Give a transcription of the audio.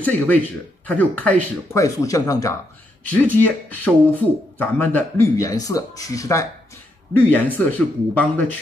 这个位置它就开始快速向上涨，直接收复咱们的绿颜色趋势带。绿颜色是古邦的。